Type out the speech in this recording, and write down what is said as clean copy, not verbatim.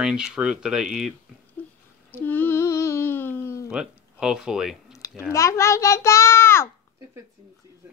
Strange fruit that I eat. What? Hopefully. Yeah. That's what I do. If it's in season.